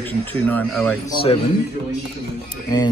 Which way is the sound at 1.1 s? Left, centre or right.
Left.